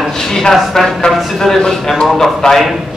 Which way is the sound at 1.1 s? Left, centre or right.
Centre.